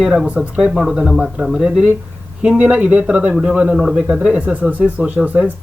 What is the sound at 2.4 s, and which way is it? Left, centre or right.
Speech, centre.